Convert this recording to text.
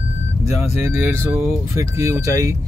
जहाँ से 150 फीट की ऊंचाई।